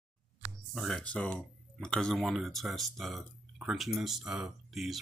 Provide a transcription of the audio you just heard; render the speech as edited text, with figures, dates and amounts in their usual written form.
Okay, so my cousin wanted to test the crunchiness of these